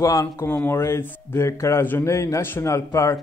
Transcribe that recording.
One commemorates the Karánsony National Park.